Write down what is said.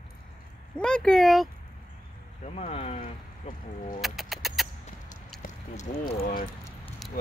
Come on, girl. Come on. Good boy. Good boy.